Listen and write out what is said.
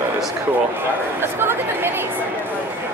That is cool. Let's go look at the minis.